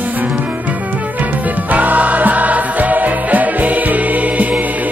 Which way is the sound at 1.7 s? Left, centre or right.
Right.